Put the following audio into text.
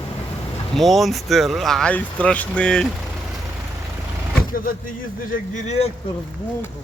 Монстр, ай, страшний. Сказати, ти їздиш як директор з боку.